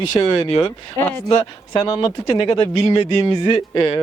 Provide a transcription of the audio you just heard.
Bir şey öğreniyorum. Evet. Aslında sen anlattıkça ne kadar bilmediğimizi